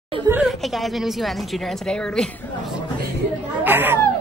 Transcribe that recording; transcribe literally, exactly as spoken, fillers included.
Hey guys, my name is Joanna Junior and today we're gonna be.